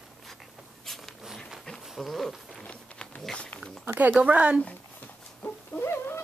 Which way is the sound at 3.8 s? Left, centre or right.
Right.